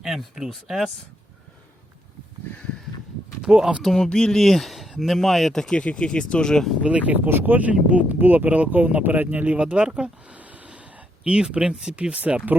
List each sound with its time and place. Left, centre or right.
0.0 s speech: centre
3.4 s speech: centre
3.8 s speech: centre
4.4 s speech: centre
5.8 s speech: left
6.8 s speech: right
7.3 s speech: right
8.2 s speech: right
10.7 s a sound: right
11.2 s speech: centre